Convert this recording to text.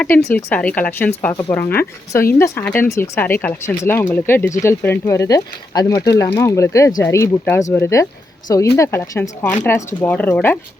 Satin silk saree collections பார்க்க போகிறோங்க. So இந்த சாட்டன் சில்க் சாரீ கலெக்ஷன்ஸில் உங்களுக்கு டிஜிட்டல் பிரிண்ட் வருது. அது மட்டும் இல்லாமல் உங்களுக்கு ஜரி புட்டாஸ் வருது. ஸோ இந்த கலெக்ஷன்ஸ் கான்ட்ராஸ்ட் பார்டரோட.